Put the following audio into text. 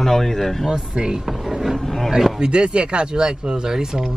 Don't know either. We'll see. We did see a couch we liked, but it was already sold.